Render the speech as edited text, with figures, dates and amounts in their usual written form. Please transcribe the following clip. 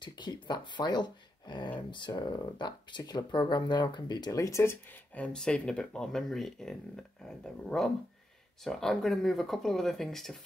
to keep that file. So that particular program now can be deleted, saving a bit more memory in the ROM. So I'm going to move a couple of other things to